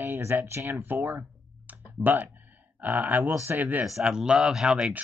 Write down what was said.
Is that Chan 4? But I will say this. I love how they